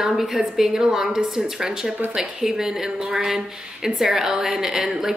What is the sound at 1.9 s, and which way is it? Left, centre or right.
Speech, right.